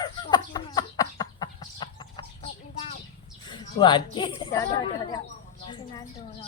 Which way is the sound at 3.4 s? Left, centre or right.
Centre.